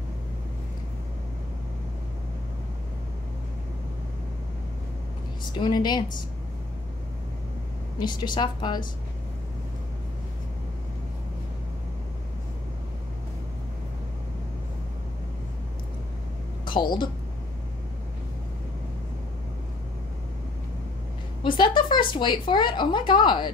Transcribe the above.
He's doing a dance. Mr. Softpaws. Cold. Was that the first wait for it? Oh my god.